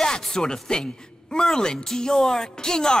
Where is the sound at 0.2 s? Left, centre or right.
Centre.